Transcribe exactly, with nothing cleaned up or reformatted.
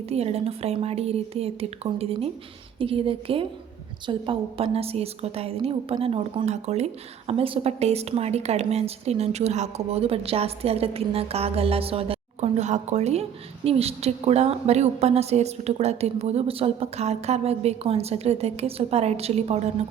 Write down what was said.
ಎರಡನ್ನು ಫ್ರೈ ಮಾಡಿ ಈ ರೀತಿ ಎತ್ತಿಟ್ಕೊಂಡಿದ್ದೀನಿ. ಈಗ ಇದಕ್ಕೆ ಸ್ವಲ್ಪ ಉಪ್ಪನ್ನು ಸೇರಿಸ್ಕೊತಾ ಇದ್ದೀನಿ. ಉಪ್ಪನ್ನು ನೋಡ್ಕೊಂಡು ಹಾಕ್ಕೊಳ್ಳಿ. ಆಮೇಲೆ ಸ್ವಲ್ಪ ಟೇಸ್ಟ್ ಮಾಡಿ ಕಡಿಮೆ ಅನಿಸಿದ್ರೆ ಇನ್ನೊಂಚೂರು ಹಾಕ್ಕೋಬೋದು, ಬಟ್ ಜಾಸ್ತಿ ಆದರೆ ತಿನ್ನೋಕ್ಕಾಗಲ್ಲ. ಸೊ ಅದಕ್ಕೊಂಡು ಹಾಕ್ಕೊಳ್ಳಿ. ನೀವು ಇಷ್ಟಕ್ಕೆ ಕೂಡ ಬರೀ ಉಪ್ಪನ್ನು ಸೇರಿಸ್ಬಿಟ್ಟು ಕೂಡ ತಿನ್ಬೋದು. ಬಟ್ ಸ್ವಲ್ಪ ಖಾರ ಖಾರವಾಗಿ ಬೇಕು ಅನ್ಸಿದ್ರೆ ಇದಕ್ಕೆ ಸ್ವಲ್ಪ ರೆಡ್ ಚಿಲ್ಲಿ ಪೌಡರ್ನ.